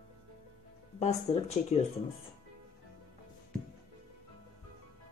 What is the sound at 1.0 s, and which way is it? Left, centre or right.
Speech, centre.